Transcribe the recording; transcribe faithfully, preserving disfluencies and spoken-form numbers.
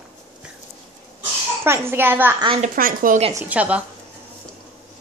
Pranks together and a prank war against each other.